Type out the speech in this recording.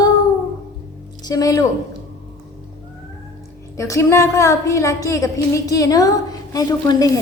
ใช่ไหมลูก เดี๋ยวคลิปหน้าค่อยเอาพี่ลักกี้กับพี่มิกกี้เนาะให้ทุกคนได้เห็น